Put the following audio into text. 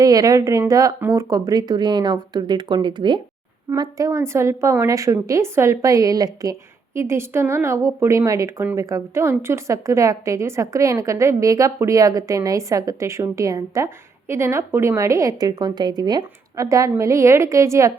2ರಿಂದ 3 ಕೊಬ್ಬರಿ ತುರಿ ನಾವು ತುರಿದಿಟ್ಕೊಂಡಿದ್ವಿ. ಮತ್ತು ಒಂದು ಸ್ವಲ್ಪ ಒಣ ಶುಂಠಿ, ಸ್ವಲ್ಪ ಏಲಕ್ಕಿ, ಇದಿಷ್ಟನ್ನು ನಾವು ಪುಡಿ ಮಾಡಿ ಇಟ್ಕೊಳ್ಬೇಕಾಗುತ್ತೆ. ಒಂಚೂರು ಸಕ್ಕರೆ ಹಾಕ್ತಾಯಿದ್ದೀವಿ. ಸಕ್ಕರೆ ಏನಕ್ಕಂದರೆ ಬೇಗ ಪುಡಿ ಆಗುತ್ತೆ, ನೈಸ್ ಆಗುತ್ತೆ ಶುಂಠಿ ಅಂತ. ಇದನ್ನು ಪುಡಿ ಮಾಡಿ ಎತ್ತಿಟ್ಕೊತಾ ಇದ್ದೀವಿ. ಅದಾದಮೇಲೆ 2 kg ಅಕ್ಕಿ.